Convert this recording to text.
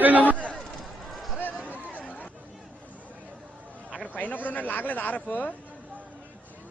అక్కడ పైన ఒకడు ఉన్నాడు, లాగలేదు ఆర్ఎఫ్.